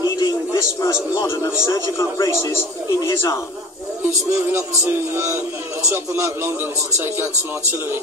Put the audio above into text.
Needing this most modern of surgical braces in his arm. He's moving up to the top of Mount Longdon to take out some artillery.